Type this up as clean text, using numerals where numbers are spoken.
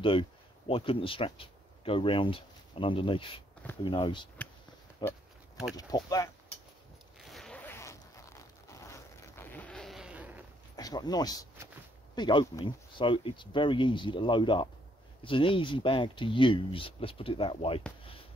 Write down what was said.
Do. Why couldn't the straps go round and underneath? Who knows? But if I just pop that, it's got a nice big opening, so it's very easy to load up. It's an easy bag to use, let's put it that way.